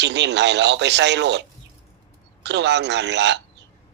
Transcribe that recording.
ที่เน้นให้แล้วเอาไปใส่โลด คือวางหันละ